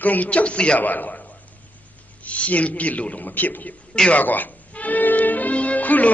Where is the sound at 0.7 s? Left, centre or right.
Left.